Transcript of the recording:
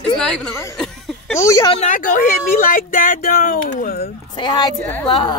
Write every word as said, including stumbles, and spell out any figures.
It's not even eleven. Oh, y'all not gonna hit me like that though. Say hi to the vlog.